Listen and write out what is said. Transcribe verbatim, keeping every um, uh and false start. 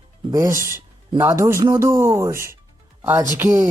বেশ নাদুস নুদুস। আজকে।